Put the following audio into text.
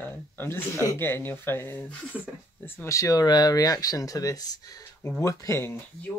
I'm getting your face. What's your reaction to this whooping?